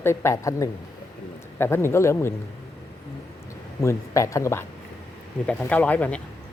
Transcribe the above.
ไป8,100 8,100ก็เหลือ18,000กว่าบาท18,900แบบเนี้ย